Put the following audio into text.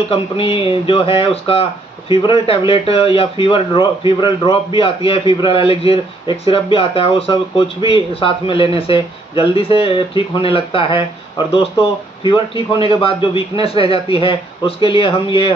Company जो है उसका फीवरल टैबलेट या फीवरल ड्रॉप भी आती है, फीवरल एलिक्सिर एक सिरप भी आता है, वो सब कुछ भी साथ में लेने से जल्दी से ठीक होने लगता है। और दोस्तों, फीवर ठीक होने के बाद जो वीकनेस रह जाती है उसके लिए हम ये